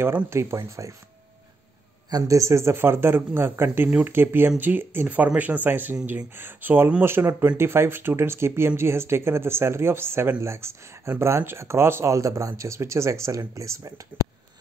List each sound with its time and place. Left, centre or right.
0.0 s speech: right
2.0 s speech: right